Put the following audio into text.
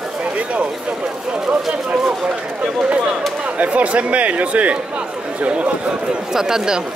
E forse è meglio, sì. Sto.